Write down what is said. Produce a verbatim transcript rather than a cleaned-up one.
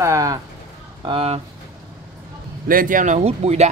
Là à, lên cho em là hút bụi đã.